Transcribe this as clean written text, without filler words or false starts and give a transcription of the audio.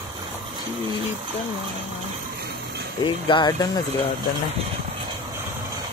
शीतला. एक गार्डनच गार्डन आहे.